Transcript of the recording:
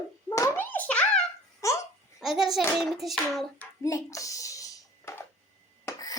Maviymiş ha. Arkadaşlar, benim bir taşım aldı. Black.